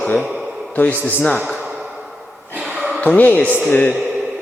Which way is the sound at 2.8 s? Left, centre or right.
Centre.